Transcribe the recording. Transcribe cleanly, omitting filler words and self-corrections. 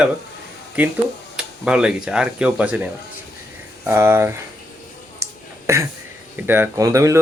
কিন্তু ভালো লেগেছে, আর কেউ পাশে নেই আমার। আর এটা কম দামি।